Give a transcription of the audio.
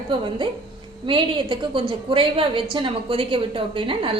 இப்போ வந்து மீடியத்துக்கு கொஞ்சம் குறைவாக வச்சு நம்ம கொதிக்க விட்டோம் அப்படின்னா நல்லா.